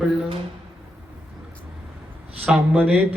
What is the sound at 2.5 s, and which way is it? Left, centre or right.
Speech, right.